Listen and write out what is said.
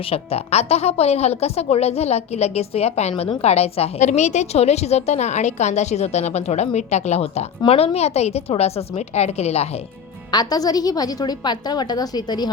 शकता. आता हा पनीर हलकासा गोल्डन झाला की लगेच तो या पॅन मधून काढायचा आहे. तर मी इथे छोले शिजवताना आणि कांदा शिजवताना पण थोडा मीठ टाकला होता, म्हणून मी आता इथे थोडासाच मीठ ॲड केलेला आहे. आता जरी ही भाजी थोडी पातळ वाटत असली तरी.